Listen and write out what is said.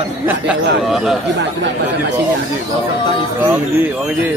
Dewan. Gimana coba bahasa basinya? Bohong Ji, bohong Ji.